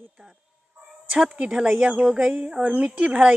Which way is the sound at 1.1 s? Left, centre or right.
Right.